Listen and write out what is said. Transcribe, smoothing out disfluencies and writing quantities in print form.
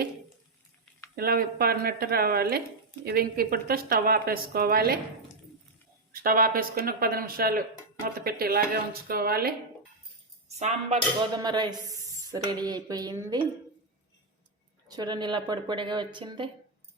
ఇలా విప్పారినట్టు రావాలి. ఇది ఇంక ఇప్పటితో స్టవ్ ఆపేసుకోవాలి. స్టవ్ ఆపేసుకుని ఒక 10 నిమిషాలు మూత పెట్టి ఇలాగే ఉంచుకోవాలి. సాంబా గోధుమ రైస్ రెడీ అయిపోయింది. చూడండి, ఇలా పొడి పొడిగా వచ్చింది.